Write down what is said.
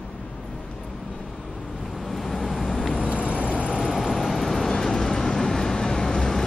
(no speech)